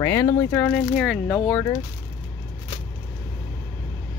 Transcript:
Randomly thrown in here in no order.